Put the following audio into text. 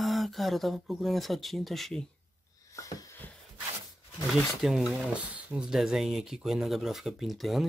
Ah, cara, eu tava procurando essa tinta, achei. A gente tem uns desenhos aqui que o Renan Gabriel fica pintando.